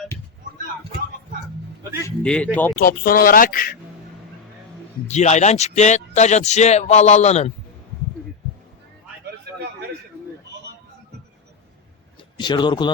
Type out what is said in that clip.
Şimdi top son olarak Giray'dan çıktı. Taç atışı Valhalla'nın. İçeri doğru kullan.